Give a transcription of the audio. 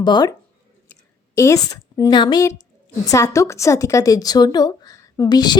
S নামের জাতক জাতিকাদের জন্য বিশেষ।